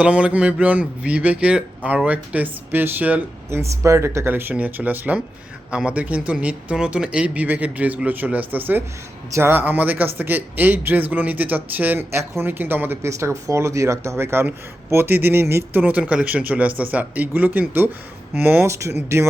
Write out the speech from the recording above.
আসসালামু আলাইকুম এভরিওয়ান, বিবেকের আরও একটা স্পেশাল ইন্সপায়ার্ড একটা কালেকশন নিয়ে চলে আসলাম। আমাদের কিন্তু নিত্য নতুন এই বিবেকের ড্রেসগুলো চলে আসতেছে। যারা আমাদের কাছ থেকে এই ড্রেসগুলো নিতে চাচ্ছেন, এখনই কিন্তু আমাদের পেজটাকে ফলো দিয়ে রাখতে হবে, কারণ প্রতিদিনই নিত্য নতুন কালেকশন চলে আসতেছে। আর এইগুলো কিন্তু মোস্ট ডিমান্ড।